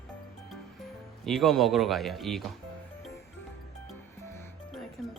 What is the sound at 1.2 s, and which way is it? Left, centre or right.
Speech, centre.